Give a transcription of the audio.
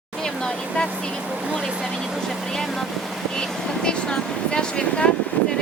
Активно і так всі відгукнулися, мені дуже приємно. І фактично ця швидка це.